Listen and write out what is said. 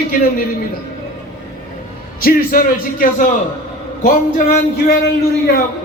지키는 일입니다. 질서를 지켜서 공정한 기회를 누리게 하고.